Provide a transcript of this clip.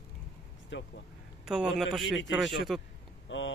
Стекла. Да ладно, пошли. Как видите, еще Короче, тут.